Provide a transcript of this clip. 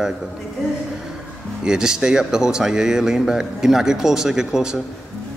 Back though. Like this? Yeah, just stay up the whole time. Yeah, lean back. Get closer, get closer.